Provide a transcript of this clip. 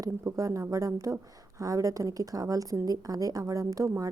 రింపుగా నవ్వడంతో ఆవిడ తనకి కావాల్సింది అదే అవడంతో.